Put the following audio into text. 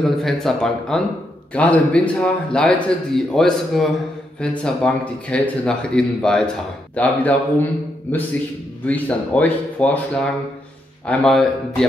Fensterbank an. Gerade im Winter leitet die äußere Fensterbank die Kälte nach innen weiter. Da wiederum würde ich dann euch vorschlagen, einmal einen